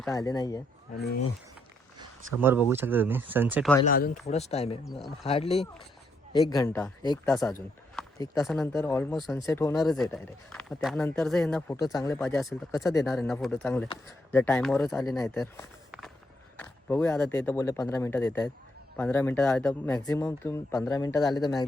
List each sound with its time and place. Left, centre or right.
0.1 s speech: centre
0.9 s speech: left
2.0 s speech: centre
3.8 s speech: left; by 7.4 s centre
7.4 s speech: centre
9.5 s speech: centre
12.2 s speech: centre
12.7 s speech: centre
13.1 s speech: centre